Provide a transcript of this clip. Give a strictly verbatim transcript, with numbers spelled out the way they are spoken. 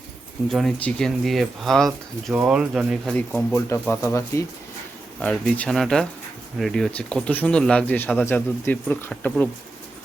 জনির chicken দিয়ে ভাত, জল, জনির খালি কম্বলটা পাতা বাকি, আর বিছানাটা রেডি হচ্ছে। কত সুন্দর লাগছে সাদা চাদর দিয়ে পুরো খাটটা পুরো।